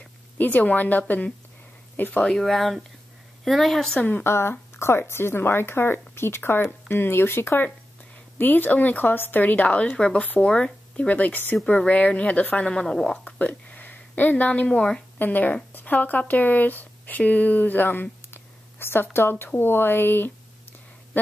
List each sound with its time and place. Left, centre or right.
0.4 s speech: left
2.3 s a woman's voice: centre
4.2 s a woman's voice: left; by 11.1 s centre
11.1 s a woman's voice: left; by 13.2 s centre
13.2 s a woman's voice: left
15.1 s a woman's voice: left